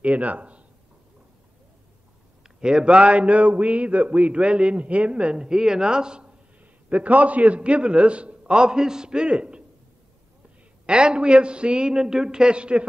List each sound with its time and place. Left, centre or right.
0.0 s speech: right
2.4 s a man's voice: centre
10.9 s a man's voice: centre